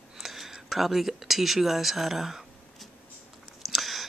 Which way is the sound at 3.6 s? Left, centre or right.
Centre.